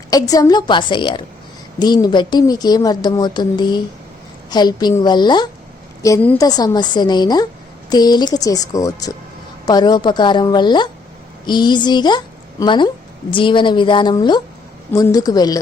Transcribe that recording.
ఎగ్జామ్లో పాస్ అయ్యారు. దీన్ని బట్టి మీకేమర్థమవుతుంది? హెల్పింగ్ వల్ల ఎంత సమస్యనైనా తేలిక చేసుకోవచ్చు. పరోపకారం వల్ల ఈజీగా మనం జీవన విధానంలో ముందుకు వెళ్ళొచ్చు.